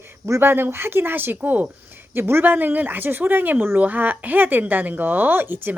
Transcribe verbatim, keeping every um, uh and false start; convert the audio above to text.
물 반응 확인하시고, 이제 물 반응은 아주 소량의 물로 하, 해야 된다는 거 잊지.